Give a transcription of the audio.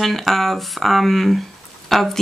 Of